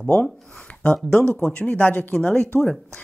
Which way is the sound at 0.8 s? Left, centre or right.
Left.